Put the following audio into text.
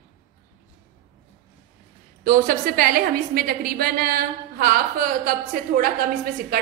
तो सबसे पहले हम इसमें तकरीबन हाफ कप से थोड़ा कम इसमें सिरका।